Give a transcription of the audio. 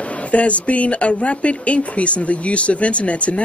There's been a rapid increase in the use of internet in